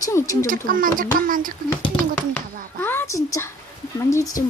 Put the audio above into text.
2층, 2층 좀 잠깐만, 잠깐만, 잠깐만. 혜준이 이거 좀 잡아봐. 아, 진짜. 만지지 좀.